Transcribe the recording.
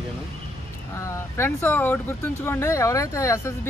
Friends ఒకటి గుర్తుంచుకోండి, ఎవరైతే ఎస్ఎస్బి.